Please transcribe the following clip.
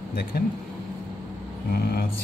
দেখেন।